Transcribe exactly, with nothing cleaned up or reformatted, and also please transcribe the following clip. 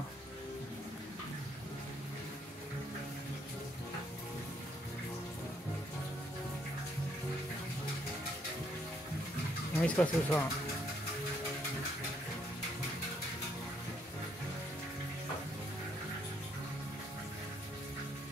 Miska susah.